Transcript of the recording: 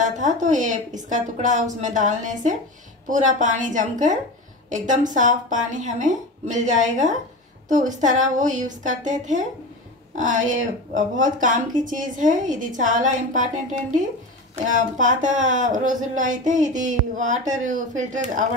था तो ये इसका टुकड़ा उसमें डालने से पूरा पानी जमकर एकदम साफ पानी हमें मिल जाएगा। तो इस तरह वो यूज़ करते थे। ये बहुत काम की चीज़ है। ఇది చాలా ఇంపార్టెంట్ అండి. పాత రోజుల్లో అయితే ఇది వాటర్ ఫిల్టర్.